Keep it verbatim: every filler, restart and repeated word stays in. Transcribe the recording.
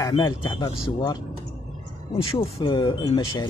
أعمال تاع باب الزوار ونشوف المشاريع.